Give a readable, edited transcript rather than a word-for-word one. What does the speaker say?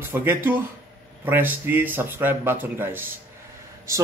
Forget to press the subscribe button, guys. So